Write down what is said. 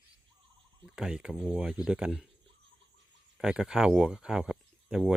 ไก่กับวัวอยู่ด้วยกัน ไก่กับข้าววัวกับข้าวครับ แต่วัว